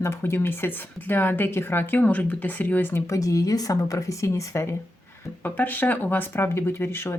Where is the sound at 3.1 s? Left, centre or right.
Left.